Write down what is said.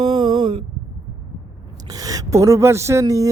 প্রবাসে নিয়ে।